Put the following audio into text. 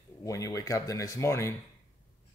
When you wake up the next morning,